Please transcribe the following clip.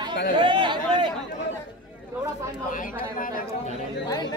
काय झालं?